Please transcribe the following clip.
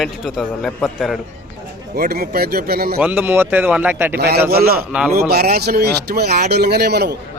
72,000, 72. 1.35 చెప్పానన్న. 1.35, 1,35,000. నాలుగు. నువ్వు భరాస, నువ్వు ఇష్టం ఆడోళ్ళగానే మనము.